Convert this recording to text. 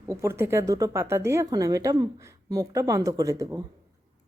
উপর থেকে দুটো পাতা দিয়ে এখন আমি এটা মুখটা বন্ধ করে দেব।